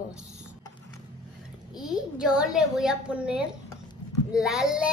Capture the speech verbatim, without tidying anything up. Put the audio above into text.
Y yo le voy a poner la